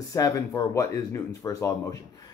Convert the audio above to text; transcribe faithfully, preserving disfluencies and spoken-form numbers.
Seven for what is Newton's first law of motion.